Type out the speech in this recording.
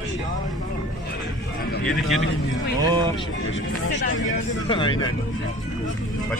Yedik yedik. Oo. Aynen.